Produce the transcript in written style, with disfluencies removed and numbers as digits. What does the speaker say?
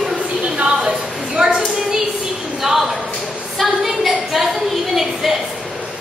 From seeking knowledge, because you're too busy seeking dollars, something that doesn't even exist.